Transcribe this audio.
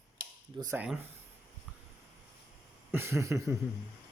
ดูแสง